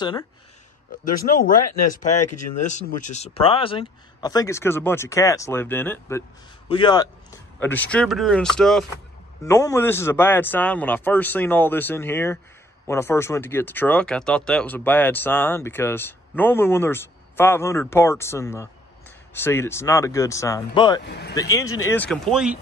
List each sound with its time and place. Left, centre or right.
1.0 s speech: left
1.6 s speech: left
2.6 s speech: left
21.0 s speech: left
21.4 s speech: centre